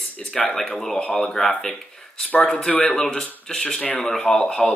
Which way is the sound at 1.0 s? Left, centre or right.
Left.